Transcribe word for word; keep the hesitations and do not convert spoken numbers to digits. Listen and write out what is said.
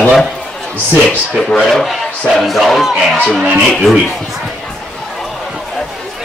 Left, six, Picaretto, seven, Dolly, and swimming lane eight, Louie.